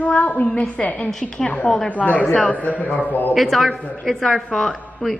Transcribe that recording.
Out, we miss it, and she can't hold her bladder. No, yeah, it's definitely our fault. It's our fault.